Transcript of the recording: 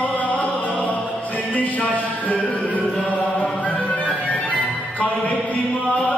Zengin şaşkına kaybettim.